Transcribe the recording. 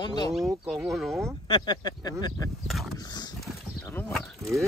Oh, ¿cómo no? Mira nomás. Mire.